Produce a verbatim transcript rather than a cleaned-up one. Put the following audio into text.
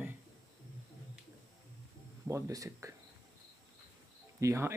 बहुत बेसिक। यहाँ।